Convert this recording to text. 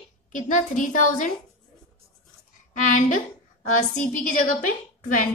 कितना 3000 and CP की जगह पे 20।